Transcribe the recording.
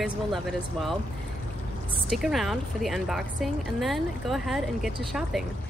Guys will love it as well. Stick around for the unboxing and then go ahead and get to shopping.